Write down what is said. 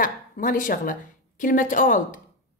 لا، مالي شغلة. كلمة old.